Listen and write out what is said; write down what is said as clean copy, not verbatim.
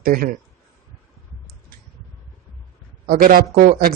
हैं। अगर आपको।